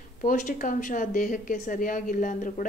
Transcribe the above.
ಪೌಷ್ಟಿಕಾಂಶ ದೇಹಕ್ಕೆ ಸರಿಯಾಗಿಲ್ಲ ಅಂದರೂ ಕೂಡ.